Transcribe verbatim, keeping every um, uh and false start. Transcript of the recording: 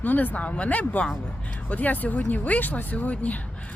Ну, не знаю, мене балує. От я сьогодні вийшла, сьогодні.